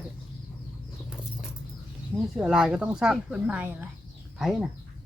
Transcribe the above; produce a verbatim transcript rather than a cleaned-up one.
มีเสื้อลายก็ต้องซัก คนใหม่อะไร ไผน่ะ